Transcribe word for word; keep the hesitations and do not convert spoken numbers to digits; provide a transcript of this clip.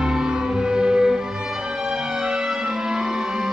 (no speech)